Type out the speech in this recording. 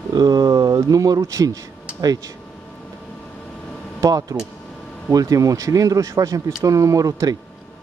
Numărul 5, aici. 4, ultimul cilindru și facem pistonul numărul 3.